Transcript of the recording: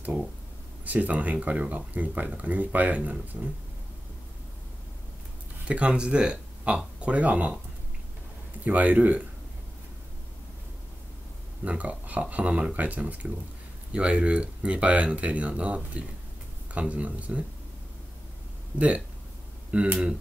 シータの変化量が 2π だから 2πi になるんですよね。って感じで、あ、これがまあいわゆるなんか花丸書いちゃいますけど、いわゆる 2πi の定理なんだなっていう感じなんですね。で、